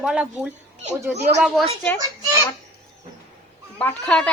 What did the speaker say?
বলা ভুল, ও যদিও বা বসছে, আমার বাটখারাটা।